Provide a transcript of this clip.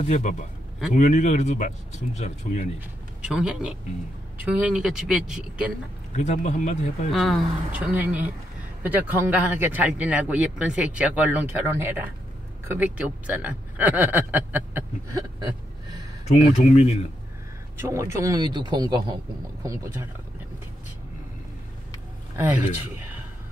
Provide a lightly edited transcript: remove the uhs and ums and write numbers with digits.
해봐봐. 종현이가 그래도 손주잖아. 종현이. 종현이? 음. 종현이가 집에 있겠나? 그래도 한번 한마디 해봐야지. 종현이 그저 건강하게 잘 지내고 예쁜 섹시하고 얼른 결혼해라. 그밖에 없잖아. 종우 종민이는? 종우 종민이도 건강하고 뭐 공부 잘하고 그러면 되지. 아이고 그래. 주여.